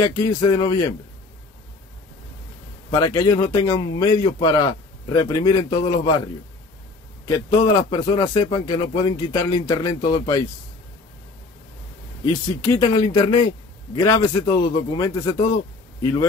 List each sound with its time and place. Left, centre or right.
0.0 s a man's voice: centre
2.9 s a man's voice: centre
12.3 s a man's voice: centre